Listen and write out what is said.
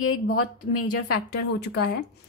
ये एक बहुत मेजर फैक्टर हो चुका है।